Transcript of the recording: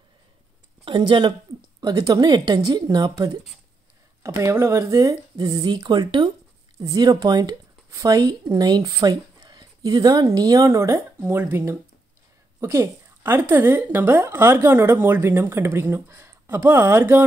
அஞ்சால் வகுத்தோம்னா 8 5 40. அப்போ எவ்வளோ வருது? This is equal to 0.595. இதுதான் நியானோட மோல் பின்னம். ஓகே, அடுத்தது நம்ம ஆர்கானோட மோல் பின்னம் கண்டுபிடிக்கணும். அப்போ ஆர்கான்.